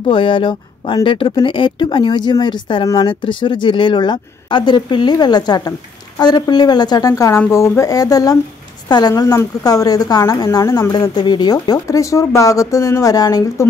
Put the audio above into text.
പോയാലോ? One day ട്രിപ്പിന് ഏറ്റവും അനുയോജ്യമായ ഒരു സ്ഥലമാണ് തൃശ്ശൂർ ജില്ലയിലുള്ള അതിരപ്പിള്ളി വെള്ളച്ചാട്ടം. അതിരപ്പിള്ളി വെള്ളച്ചാട്ടം കാണാൻ പോകുമ്പോൾ ഏതെല്ലാം സ്ഥലങ്ങൾ നമുക്ക് കവർ ചെയ്ത് കാണാം എന്നാണ് നമ്മുടെ ഇന്നത്തെ വീഡിയോ. തൃശ്ശൂർ ഭാഗത്ത് നിന്ന് വരാണെങ്കിൽ.